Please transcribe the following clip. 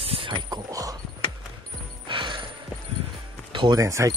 最高。東電最高。